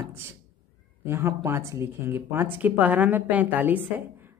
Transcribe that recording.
यहाँ 5 लिखेंगे। 5 के पहरा में 45 है।